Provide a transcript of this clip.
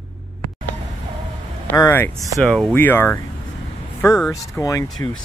All right, so we are first going to